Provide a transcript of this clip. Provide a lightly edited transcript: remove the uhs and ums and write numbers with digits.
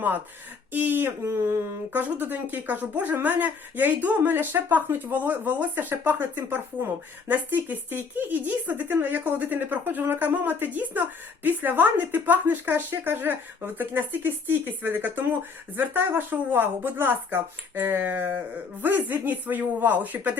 І кажу до доньки, кажу: "Боже, я йду, в мене ще пахнуть волосся, ще пахне цим парфумом. Настільки стійкі", і дійсно дитина, я коли дитини проходжу, вона каже: "Мама, ти дійсно після ванни ти пахнеш", каже, ще, каже, так, настільки стійкість велика. Тому звертаю вашу увагу, будь ласка, ви зверніть свою увагу, що